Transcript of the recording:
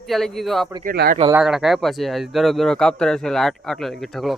અત્યારે લગી તો આપણે કેટલા આટલા લાકડા કાપ્યા છે. હજી દરરોજ દરરોજ કાપતા રહેશે એટલે આટલા લગી ઢગલો.